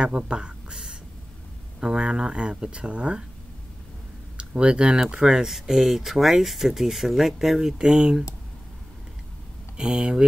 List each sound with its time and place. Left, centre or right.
0.0 s a sound: centre
1.8 s speech: centre
4.4 s speech: right
9.8 s speech: centre